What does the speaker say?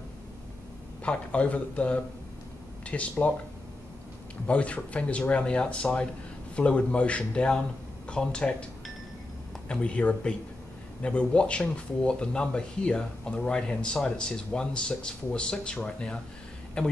Puck over the test block, both fingers around the outside, fluid motion down, contact, and we hear a beep. Now we're watching for the number here on the right hand side. It says 1646 right now, and we